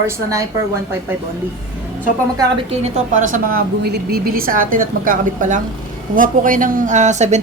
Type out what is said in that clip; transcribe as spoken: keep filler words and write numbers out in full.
Sniper one five five only. So pag magkakabit kayo nito para sa mga bumili, bibili sa atin at magkakabit pa lang, kumuha po kayo ng uh, seven.